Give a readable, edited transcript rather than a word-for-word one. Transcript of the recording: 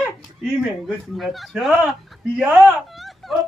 ई में घुसी। अच्छा, पिया। ओ।